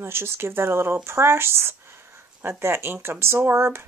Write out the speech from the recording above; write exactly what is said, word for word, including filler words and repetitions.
Let's just give that a little press. Let that ink absorb.